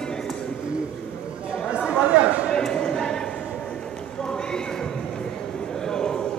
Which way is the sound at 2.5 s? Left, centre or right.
Centre.